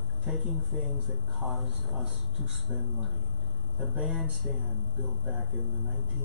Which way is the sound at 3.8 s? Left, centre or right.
Centre.